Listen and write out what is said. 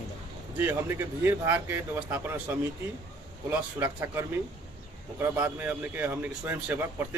जी, हमने के भीड़ भाड़ के व्यवस्थापन समिति प्लस सुरक्षाकर्मी, ओकरा बाद में हमने के स्वयं सेवक प्रत्येक।